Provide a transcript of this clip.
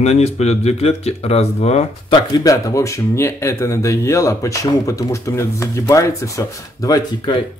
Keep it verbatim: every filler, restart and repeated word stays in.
На низ пойдет две клетки. Раз, два. Так, ребята, в общем, мне это надоело. Почему? Потому что у меня тут загибается все. Давайте-ка.